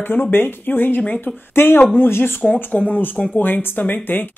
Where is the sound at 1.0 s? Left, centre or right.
Centre.